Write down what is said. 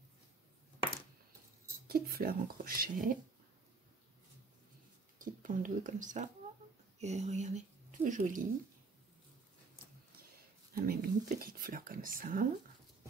Petite fleur en crochet. Petite pendouille comme ça. Et regardez, tout joli. On a même une petite fleur comme ça.